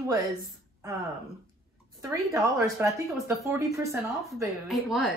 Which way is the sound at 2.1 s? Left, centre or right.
Centre.